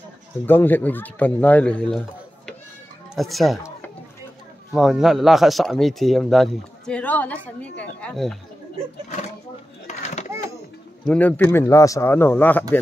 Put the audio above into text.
Gang lhep ma kipan nai lou hi la. Acha. Ma la khat sa mai thei am dan hi. Zero la sa mi ka. Nun em pin min la sa no, la khat be.